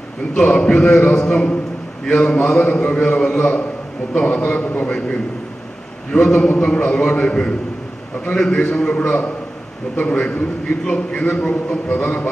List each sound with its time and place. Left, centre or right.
0.3 s a man's voice: left
3.2 s a man's voice: left
6.1 s a man's voice: left